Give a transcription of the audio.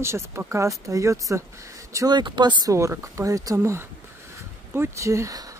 Сейчас пока остается человек по 40, поэтому будьте